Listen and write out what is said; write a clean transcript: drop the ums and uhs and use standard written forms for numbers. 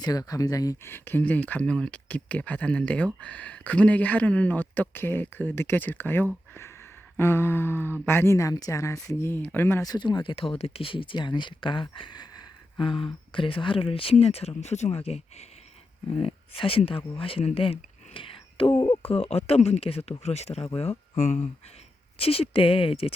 제가 굉장히 굉장히 감명을 깊게 받았는데요. 그분에게 하루는 어떻게 느껴질까요? 많이 남지 않았으니 얼마나 소중하게 더 느끼시지 않으실까. 그래서 하루를 10년처럼 소중하게 사신다고 하시는데 또 그 어떤 분께서 또 그러시더라고요. 70대에 이제.